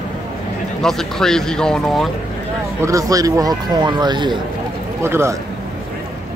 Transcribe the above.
Nothing crazy going on. Look at this lady with her corn right here. Look at that.